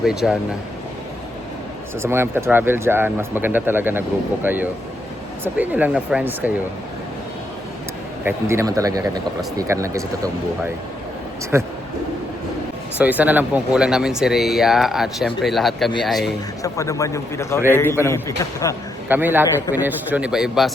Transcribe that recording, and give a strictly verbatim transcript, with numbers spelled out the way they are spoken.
Azerbaijan. So sa mga travel dyan, mas maganda talaga na grupo kayo. Sabihin niyo lang na friends kayo. Kahit hindi naman talaga, kahit nagpaplastikan lang kasi totoong buhay. So isa na lang pong kulang namin si Rhea at syempre lahat kami ay Siya pa naman yung pinaka Ready pa naman. Pinaka Kami lahat ay question, iba-iba.